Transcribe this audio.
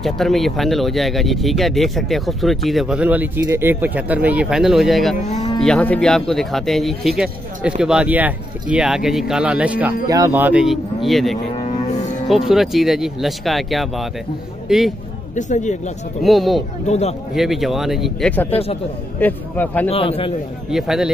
75 में ये फाइनल हो जाएगा जी, ठीक है। देख सकते हैं खूबसूरत चीज़ है, वजन वाली चीज़ है। 1.75 में ये फाइनल हो जाएगा। यहाँ से भी आपको दिखाते हैं जी, ठीक है। इसके बाद ये आ गया जी काला लश्का, क्या बात है जी। ये देखें खूबसूरत चीज़ है जी, लश्का है, क्या बात है। इसमें जी 1,70,000 मो दो ये भी जवान है जी। 1.70 एक फाइनल, ये फाइनल।